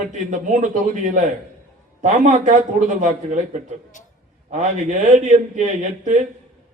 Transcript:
இந்த 3 தொகுதியில பாமக கூடுதல் வாக்குகளை பெற்றது. ஆக ஏடிஎம்கே 8,